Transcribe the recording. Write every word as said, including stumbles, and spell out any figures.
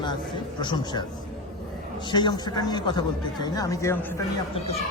আছে, প্রশংসা আছে, সেই অংশটা নিয়ে কথা বলতে চাই না। আমি যে অংশটা নিয়ে আপনার কাছে।